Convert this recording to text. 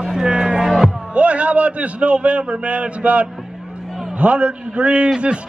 Boy, how about this November, man? It's about 100 degrees. It's